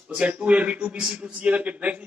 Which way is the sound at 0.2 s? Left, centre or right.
Right.